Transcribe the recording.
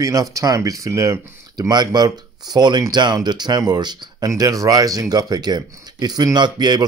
Enough time between the magma falling down, the tremors, and then rising up again. It will not be able.